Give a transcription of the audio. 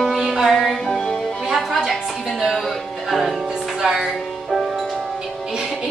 We have projects, even though this is our